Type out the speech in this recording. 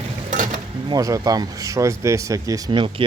Може, там щось десь, якісь мілкі.